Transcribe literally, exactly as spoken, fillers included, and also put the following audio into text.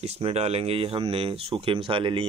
इसमें डालेंगे ये हमने सूखे मसाले लिए।